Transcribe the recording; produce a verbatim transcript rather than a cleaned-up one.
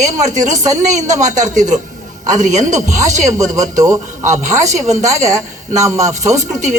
ಏನು ಮಾಡ್ತಿದ್ರು? ಸನ್ನೆಯಿಂದ ಮಾತಾಡ್ತಿದ್ರು. ಆದ್ರೆ ಎಂದು ಭಾಷೆ ಎಂಬುದು ಬಂತು, ಆ ಭಾಷೆ ಬಂದಾಗ ನಮ್ಮ ಸಂಸ್ಕೃತಿ.